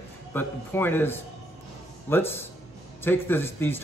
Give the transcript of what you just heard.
But the point is, let's take these.